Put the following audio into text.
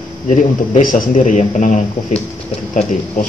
Jadi untuk desa sendiri yang penanganan COVID seperti tadi, pos.